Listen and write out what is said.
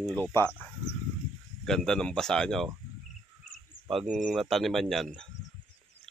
Lupa. Ganda ng basa niya, oh. Pag nataniman yan,